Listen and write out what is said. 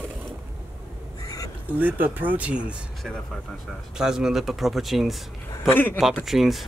Lipoproteins. Say that 5 times fast. Plasma lipoproteins. Poproteins.